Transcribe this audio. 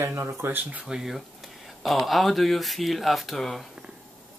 Another question for you. How do you feel after?